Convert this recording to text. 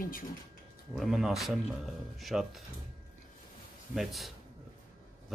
Ինչու։ Ուրեմն ասեմ, շատ մեծ։